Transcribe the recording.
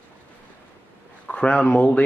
Crown molding.